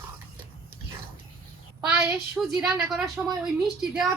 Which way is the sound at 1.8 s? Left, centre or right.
Centre.